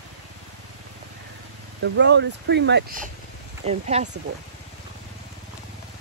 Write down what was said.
The road is pretty much impassable.